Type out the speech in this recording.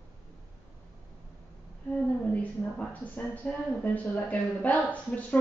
And then releasing that back to centre. We're going to let go of the belt. We're just